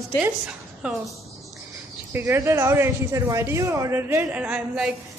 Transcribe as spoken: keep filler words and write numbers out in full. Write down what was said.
This? So she figured it out and she said, why do you order it? And I'm like,